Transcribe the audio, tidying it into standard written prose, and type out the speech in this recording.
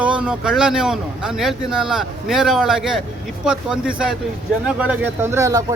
ಅವನು ಕಳ್ಳನೇ ಅವನು. ನಾನು ಹೇಳ್ತೀನಲ್ಲ, ನೇರ ಒಳಗೆ 21 ದಿವಸ ಆಯಿತು ಈ ಜನಗಳಿಗೆ ತೊಂದರೆ ಎಲ್ಲ.